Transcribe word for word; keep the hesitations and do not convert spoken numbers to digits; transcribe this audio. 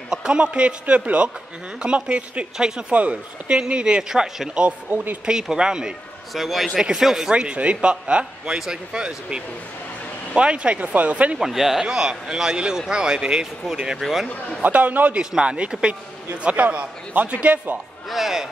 I come up here to do a blog, mm-hmm. come up here to do, take some photos. I didn't need the attraction of all these people around me. So why are you taking They can feel free to, but... Huh? Why are you taking photos of people? Well, I ain't taking a photo of anyone yet. You are, and like your little pal over here is recording everyone. I don't know this man. He could be... You're together. I don't, I'm together. Yeah.